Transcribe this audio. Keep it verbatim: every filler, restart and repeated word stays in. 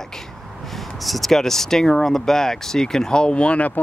So it's got a stinger on the back, so you can haul one up